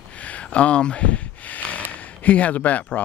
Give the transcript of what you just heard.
He has a bat problem.